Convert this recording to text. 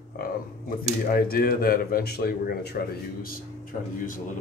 With the idea that eventually we're going to try to use a little